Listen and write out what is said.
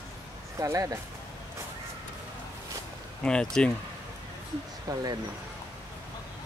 Scarlet à? Mè ching. Scarlet này.